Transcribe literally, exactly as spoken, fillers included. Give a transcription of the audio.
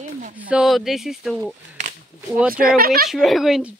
So this is the water which we are going to